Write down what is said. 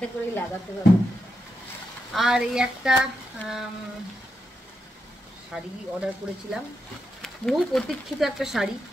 করেই লাগাতে হবে। আর এই একটা শাড়ি অর্ডার করেছিলাম, বহু প্রতীক্ষিত একটা শাড়ি।